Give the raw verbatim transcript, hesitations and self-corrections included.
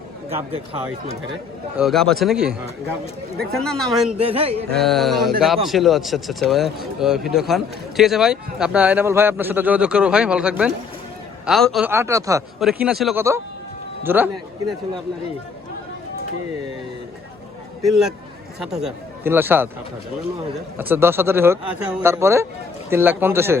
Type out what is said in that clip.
গাব দিয়ে খাওয়া ইসমাইল ভাইরে। ও, গাব আছে নাকি? হ্যাঁ, গাব দেখছেন না, নাম হেন দেখে। হ্যাঁ, গাব ছিল। আচ্ছা আচ্ছা আচ্ছা ভাই, ভিডিও খান। ঠিক আছে ভাই, আপনার এনামুল ভাই আপনার সাথে যোগাযোগ করবো ভাই, ভালো থাকবেন। আর আট আথা ওটা কিনা ছিল কত জোড়া? কিনেছিল আপনার এই তিন লাখ সাত হাজার। তিন লাখ সাত। সাত হাজার না ন হাজার। আচ্ছা, দশ হাজারই হোক। আচ্ছা, ওই- তারপরে তিন লাখ পঞ্চাশে।